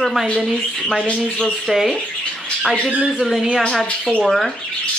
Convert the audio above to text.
Where my linnies will stay. I did lose a linny. I had 4.